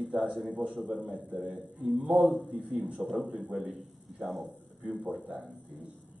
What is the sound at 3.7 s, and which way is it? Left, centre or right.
Speech, centre.